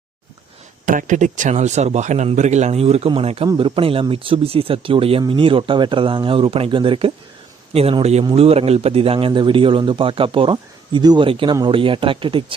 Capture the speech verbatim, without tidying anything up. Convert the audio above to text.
Tractor Tech channel சார்பாக நண்பர்கள் அனைவருக்கும் வணக்கம். விற்பனையில் மிட்சுபிசி சக்தியுடைய மினி ரொட்டாவேட்டர் தாங்க விற்பனைக்கு வந்திருக்கு. இதனுடைய முழு விவரங்கள் பற்றி தாங்க இந்த வீடியோவில் வந்து பார்க்க போகிறோம். இது வரைக்கும் நம்மளுடைய டிராக்டர்டெக்.